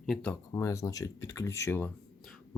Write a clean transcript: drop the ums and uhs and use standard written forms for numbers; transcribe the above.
І так, ми, значить, підключили.